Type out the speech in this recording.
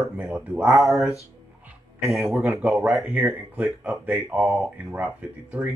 WorkMail do ours. And we're going to go right here and click update all in Route 53.